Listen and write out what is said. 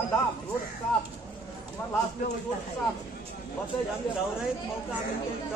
धाम road साथ, हमर last में रोड साथ बतै छियै। दौड़ै के मौका मिलतै।